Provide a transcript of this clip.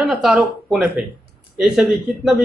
है ना चारों कोने पे, ऐसे भी कितना भी।